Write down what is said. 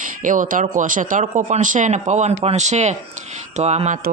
એવો તડકો છે, તડકો પણ છે અને પવન પણ છે. તો આમાં તો.